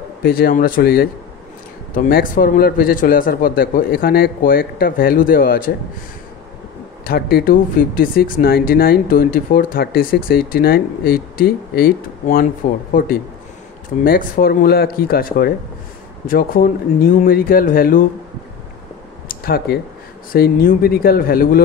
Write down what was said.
পেজে আমরা চলে যাই। তো ম্যাক্স ফর্মুলার পেজে চলে আসার পর দেখো, এখানে কয়েকটা ভ্যালু দেওয়া আছে, 32, 56, 99, 24, 36, 89, 88, 14, 14। তো ম্যাক্স ফর্মুলা কী কাজ করে? যখন নিউমেরিক্যাল ভ্যালু থাকে, সেই নিউমেরিক্যাল ভ্যালুগুলো।